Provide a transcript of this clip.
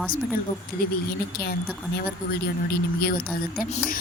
ಹಾಸ್ಪಿಟಲ್ಗೆ ಹೋಗ್ತಿದ್ದೀವಿ, ಏನಕ್ಕೆ ಅಂತ ಕೊನೆವರೆಗೂ ವಿಡಿಯೋ ನೋಡಿ, ನಿಮಗೆ ಗೊತ್ತಾಗುತ್ತೆ.